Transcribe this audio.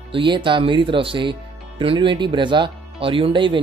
तो ये था मेरी तरफ से 2020 ब्रेजा और Hyundai.